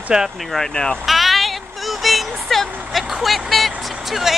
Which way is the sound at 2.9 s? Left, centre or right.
Centre.